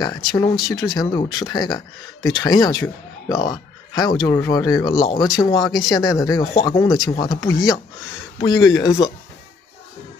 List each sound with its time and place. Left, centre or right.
0.0 s speech: centre